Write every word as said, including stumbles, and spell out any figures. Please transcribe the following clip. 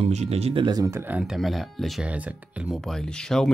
جدا جدا لازم انت الآن تعملها لجهازك الموبايل الشاومي.